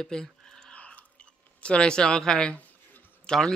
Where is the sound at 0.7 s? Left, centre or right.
Left.